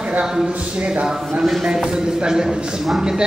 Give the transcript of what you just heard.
Creato un dossier da un anno e mezzo dettagliatissimo, anche.